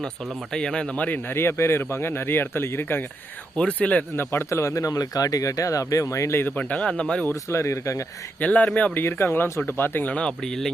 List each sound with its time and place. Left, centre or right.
0.5 s speech: centre
1.3 s speech: left
3.6 s speech: left
4.2 s speech: left
4.4 s speech: left
6.7 s speech: centre
7.5 s speech: left
8.4 s speech: left
9.0 s speech: left
10.1 s speech: centre